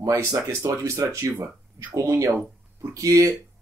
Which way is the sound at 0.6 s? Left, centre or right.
Right.